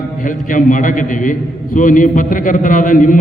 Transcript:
Health camp ಮಾಡಾಕತ್ತೀವಿ. So ನೀವು ಪತ್ರಕರ್ತರಾದ ನಿಮ್ಮ.